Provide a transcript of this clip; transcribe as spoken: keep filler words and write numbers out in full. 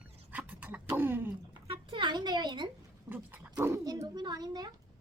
하트 탈락 뿡. 하트 아닌데요, 얘는? 루비 탈락 뿡. 얘는 루비도 아닌데요?